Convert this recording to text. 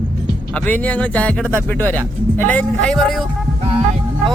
അപ്പൊ ഇനി ഞങ്ങൾ ചായക്കട തപ്പിട്ട് വരാം. എല്ലാവരും ഹായ് പറയൂ.